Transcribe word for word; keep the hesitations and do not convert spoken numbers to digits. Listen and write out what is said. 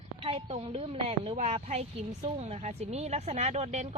ไผ่ตรงลืมแรงหรือว่าไผ่กิมซุ่งนะคะสิมีลักษณะโดดเด่น